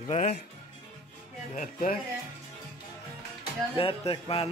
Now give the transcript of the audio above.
Be. Gyertek. Gyertek már.